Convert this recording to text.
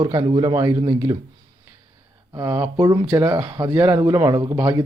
അനുകൂലമായിരുന്നെങ്കിലും അപ്പോഴും ചില അതിചാര അനുകൂലമാണ്. അവർക്ക് ഭാഗ്യ.